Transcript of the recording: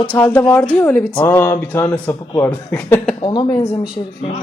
Otelde vardı ya öyle bir tip. Ha, bir tane sapık vardı. Ona benzemiş herif ya.